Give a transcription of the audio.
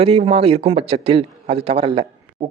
குலதெய்வமாக இருக்கும் பட்சத்தில் அது தவறல்ல.